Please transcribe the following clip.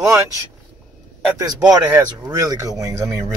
Lunch at this bar that has really good wings. I mean, really.